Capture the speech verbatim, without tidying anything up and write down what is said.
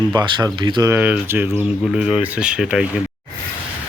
বাসার ভিতরের যে রুমগুলি রয়েছে সেটাই কিন্তু।